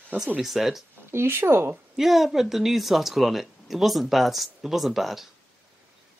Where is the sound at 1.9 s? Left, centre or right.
Centre.